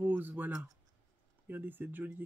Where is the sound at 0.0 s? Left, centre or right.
Right.